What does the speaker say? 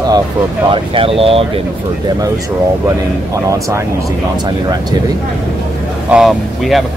For product catalog and for demos are all running on OnSign using OnSign Interactivity. We have a